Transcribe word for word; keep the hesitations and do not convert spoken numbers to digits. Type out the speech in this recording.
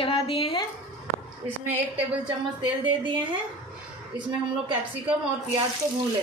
चढ़ा दिए हैं। इसमें एक टेबल चम्मच तेल दे दिए हैं। इसमें हम लोग कैप्सिकम और प्याज को भून लेते हैं।